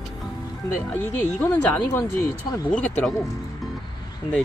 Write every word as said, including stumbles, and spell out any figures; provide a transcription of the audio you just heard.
근데 이게 이거는지 아닌 건지 처음에 모르겠더라고. 근데.